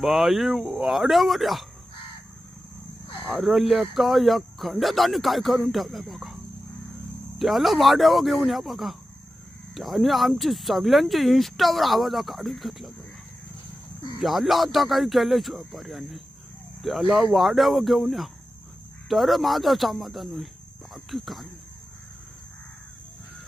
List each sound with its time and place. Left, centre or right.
0.0 s speech: centre
3.3 s speech: centre
14.2 s speech: centre